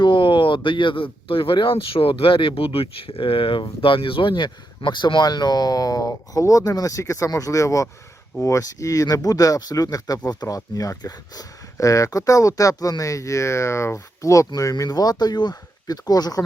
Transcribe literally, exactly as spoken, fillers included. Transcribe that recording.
Що дає той варіант, що двері будуть е, в даній зоні максимально холодними, наскільки це можливо. Ось, і не буде абсолютних тепловтрат ніяких. Е, Котел утеплений е, плотною мінватою під кожухом.